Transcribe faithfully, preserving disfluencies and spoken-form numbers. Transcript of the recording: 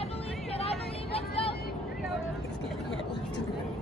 It's getting hit left and right.